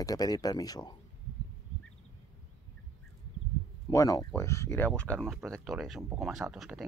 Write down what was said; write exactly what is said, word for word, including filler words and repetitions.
Hay que pedir permiso. Bueno, pues iré a buscar unos protectores un poco más altos que tengo.